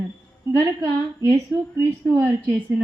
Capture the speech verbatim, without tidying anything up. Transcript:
గనుక యేసు క్రీస్తు వారు చేసిన.